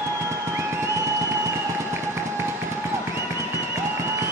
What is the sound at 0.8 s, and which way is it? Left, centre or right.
Music, right.